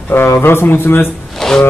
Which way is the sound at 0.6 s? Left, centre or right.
Left.